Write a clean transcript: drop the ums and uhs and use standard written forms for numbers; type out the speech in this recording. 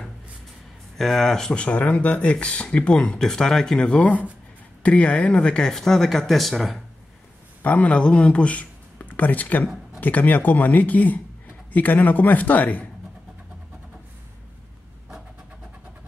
Στο 46. Λοιπόν, το εφταράκι είναι εδώ. 3, 1, 17, 14. Πάμε να δούμε μήπως υπάρχει και καμία ακόμα νίκη ή κανένα ακόμα εφτάρι.